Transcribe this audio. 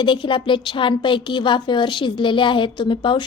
देखील आपले छानपैकी वाफेवर शिजलेले आहेत. तुम्ही पाहू.